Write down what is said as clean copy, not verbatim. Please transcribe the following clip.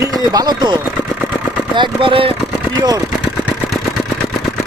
ভালো তো, একবারে পিওর।